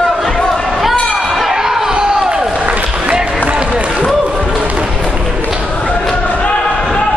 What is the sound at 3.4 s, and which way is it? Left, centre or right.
Run, right.